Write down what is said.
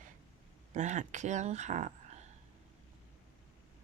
รหัสเครื่องค่ะ